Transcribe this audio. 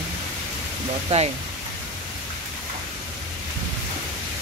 Bó tay.